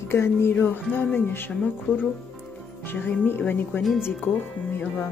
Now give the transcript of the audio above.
Ikiganiro n'abamenyeshamakuru, Jeremy Banigwaninzigo, umunyamabanga.